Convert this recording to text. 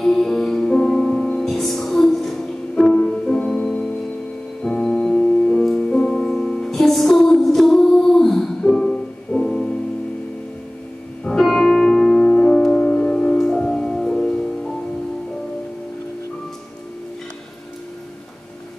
Ti ascolto. Ti ascolto.